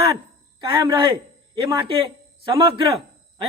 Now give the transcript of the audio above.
કાયમ રહે એ માટે સમગ્ર.